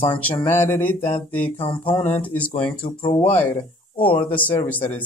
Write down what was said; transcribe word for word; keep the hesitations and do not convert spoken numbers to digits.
Functionality that the component is going to provide or the service that it's.